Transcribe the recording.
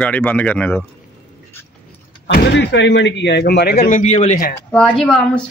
गाड़ी बंद करने दो। हमने भी एक्सपेरिमेंट किया है, हमारे घर में भी ये वाले हैं। वाह जी वाह।